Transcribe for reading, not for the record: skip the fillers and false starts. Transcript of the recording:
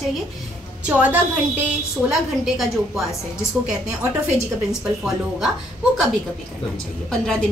चाहिए। 14 घंटे 16 घंटे का जो उपवास है, जिसको कहते हैं ऑटोफेजी का प्रिंसिपल फॉलो होगा, वो कभी कभी करना चाहिए। 15 दिन।